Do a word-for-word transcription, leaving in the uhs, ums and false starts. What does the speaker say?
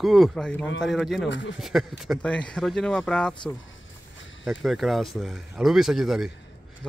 Prahy, mám tady rodinu. Mám tady rodinu a prácu. Tak to je krásné. A líbí se ti tady?